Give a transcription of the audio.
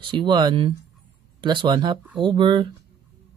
Si 1 plus 1 half over.